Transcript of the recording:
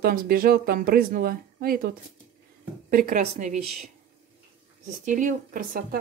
Там сбежал, там брызнуло. А и тут прекрасная вещь. Застелил, красота.